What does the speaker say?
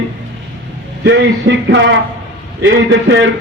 যেই শিক্ষা এই দেশের।